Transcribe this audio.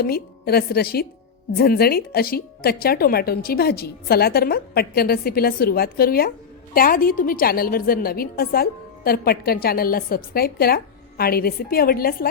रसरशीत झणझणीत अशी कच्च्या टोमॅटोंची भाजी. चला तर मग पटकन रेसिपीला सुरुवात करूया. त्याआधी तुम्ही चॅनलवर जर नवीन असाल तर पटकन चॅनलला सबस्क्राईब करा आणि रेसिपी आवडल्यास लाईक.